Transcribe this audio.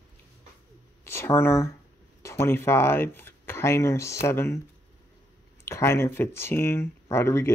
Turner, 25. Kiner, 7. Kiner, 15. Rodriguez.